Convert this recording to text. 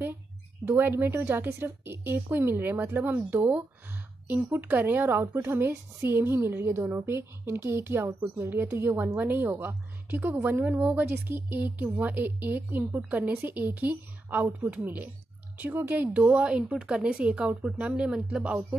पे दो एलिमेंट में जाके सिर्फ एक को ही मिल रहे हैं, मतलब हम दो इनपुट कर रहे हैं और आउटपुट हमें सेम ही मिल रही है दोनों पे, इनकी एक ही आउटपुट मिल रही है, तो ये 1 1 नहीं होगा। ठीक होगा, 1 1 वो होगा जिसकी एक इनपुट करने से एक ही आउटपुट मिले। ठीक हो गया, दो इनपुट करने से एक आउटपुट ना मिले, मतलब आउटपुट।